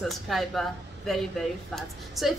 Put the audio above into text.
Subscriber very, very fast. So if